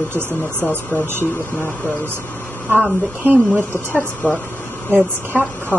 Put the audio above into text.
Just an Excel spreadsheet with macros that came with the textbook. It's CapCalc.